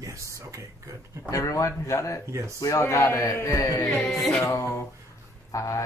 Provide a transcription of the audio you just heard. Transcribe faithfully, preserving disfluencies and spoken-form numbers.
Yes, okay, good. Everyone got it? Yes. We all got it. Yay. Yay. So I.